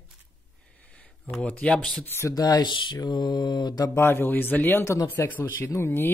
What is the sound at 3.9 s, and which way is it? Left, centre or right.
Speech, left.